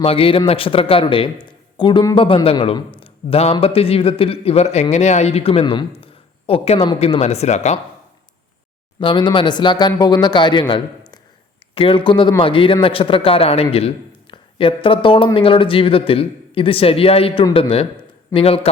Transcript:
മകയിരം നക്ഷത്രക്കാരുടെ കുടുംബ ബന്ധങ്ങളും ദാമ്പത്യ ജീവിതത്തിൽ ഇവർ എങ്ങനെയായിരിക്കുമെന്നും ഒക്കെ നമുക്കിന്ന് മനസ്സിലാക്കാം. നാം ഇന്ന് മനസ്സിലാക്കാൻ പോകുന്ന കാര്യങ്ങൾ കേൾക്കുന്നത് മകയിരം നക്ഷത്രക്കാരാണെങ്കിൽ എത്രത്തോളം നിങ്ങളുടെ ജീവിതത്തിൽ ഇത് ശരിയായിട്ടുണ്ടെന്ന് നിങ്ങൾ